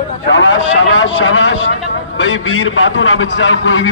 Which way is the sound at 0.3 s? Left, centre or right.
Left.